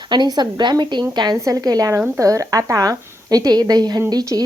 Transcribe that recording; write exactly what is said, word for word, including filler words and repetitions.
आणि सगळ्या meeting cancel केल्यानंतर आता इथे दहीहंडीची.